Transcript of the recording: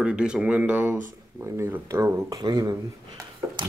Pretty decent windows. Might need a thorough cleaning.